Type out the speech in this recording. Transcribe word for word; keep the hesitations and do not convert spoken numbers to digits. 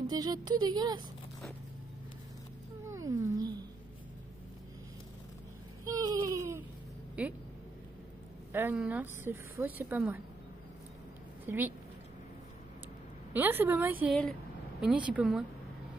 Déjà tout dégueulasse. Et euh, non, c'est faux, c'est pas moi. C'est lui. Mais non, c'est pas moi, c'est elle. Mais non, c'est pas moi.